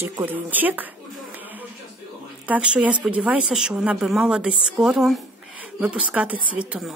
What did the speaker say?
Корінчик. Так що я сподіваюся, що вона би мала десь скоро випускати цвітонос.